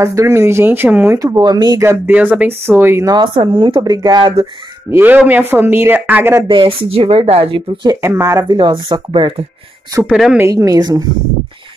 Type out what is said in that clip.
Dormindo. Gente, é muito boa, amiga. Deus abençoe. Nossa, muito obrigado. Eu, minha família agradece de verdade, porque é maravilhosa essa coberta. Super amei mesmo.